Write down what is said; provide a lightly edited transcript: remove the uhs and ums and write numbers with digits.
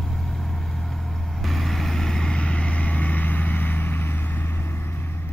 (no speech)